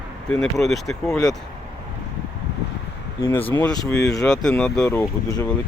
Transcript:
Ти не пройдеш техогляд і не зможеш виїжджати на дорогу. Дуже великий.